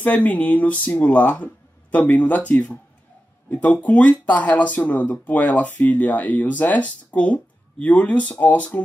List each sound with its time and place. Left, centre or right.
0.0 s speech: left